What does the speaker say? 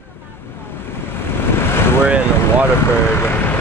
We're in Waterford.